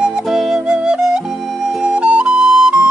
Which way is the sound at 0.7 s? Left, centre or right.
Centre.